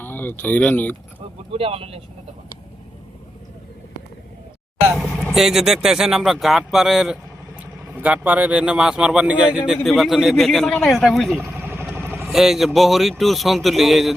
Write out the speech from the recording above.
ধইরা নই। এই যে দেখতেছেন আমরা ঘাট পাড়ের এনে মাছ মারবার নিয়ে গেছি, দেখতে পাচ্ছেন। এই দেখেন, এই যে বহরি টু সন্তুলি, এই যে।